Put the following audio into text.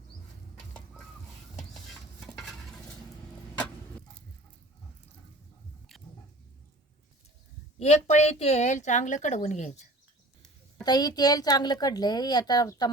एक पळी तेल चांगलं कडवून घ्यायचं. आता ही तेल चांगलं कडलंय, आता.